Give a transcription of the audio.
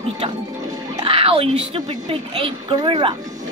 Ow, you stupid big ape gorilla.